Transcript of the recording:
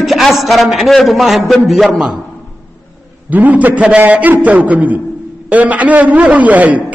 Asqara macnaheedu maaha dembi yar maaha, dunuubta kabaa'irta uu ka mid yahay, ee macnaheedu wuxuu yahay.